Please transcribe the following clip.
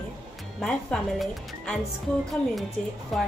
My family and school community for